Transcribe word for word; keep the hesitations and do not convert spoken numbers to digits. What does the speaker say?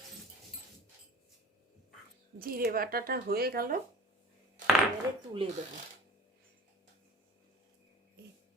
জিরে বাটাটা হয়ে গেল, এবারে তুলে দেবো।